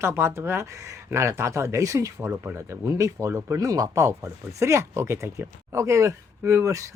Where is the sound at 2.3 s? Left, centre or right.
Right.